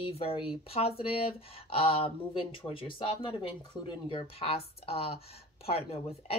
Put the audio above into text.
Be very positive, moving towards yourself, not even including your past partner with